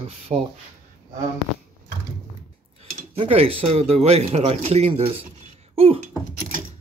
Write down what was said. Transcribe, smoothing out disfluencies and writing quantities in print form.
Far. Okay, so the way that I clean this, ooh,